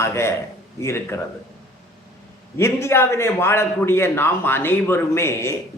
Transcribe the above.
இருக்கிறது. இந்தியாவிலே வாழக்கூடிய நாம் அனைவருமே.